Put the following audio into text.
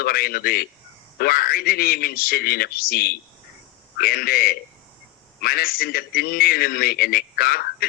പറയുന്നത് വഅഇദ്നി മിൻ ശർരി നഫ്സി, എന്റെ മനസ്സിന്റെ തിന്മയിൽ നിന്ന് എന്നെ കാത്തു.